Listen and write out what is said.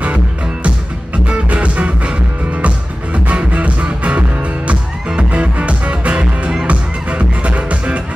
(no speech)